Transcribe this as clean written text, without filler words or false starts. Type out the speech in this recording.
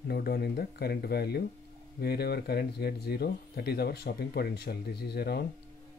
Note down in the current value. Wherever current gets 0, that is our stopping potential. This is around.